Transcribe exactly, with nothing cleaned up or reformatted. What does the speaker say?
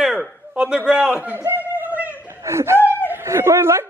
On the ground. Wait, let